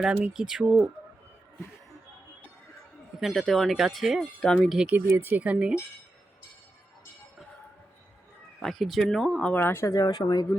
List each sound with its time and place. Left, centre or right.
0.0 s speech: centre
3.2 s speech: centre
4.9 s speech: right
8.6 s speech: centre
9.5 s speech: left
9.8 s speech: left